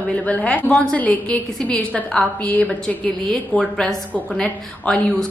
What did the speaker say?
Available है। Newborn से लेके किसी भी एज तक आप ये बच्चे के लिए cold press coconut oil use।